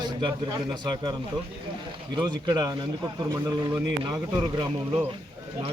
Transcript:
సిద్ధార్థ రెడ్డి సహకారంతో ఈరోజు ఇక్కడ నందికొట్కూరు మండలంలోని నాగటూరు గ్రామంలో.